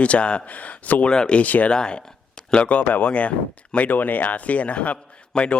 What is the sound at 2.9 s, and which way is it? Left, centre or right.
A man's voice, left.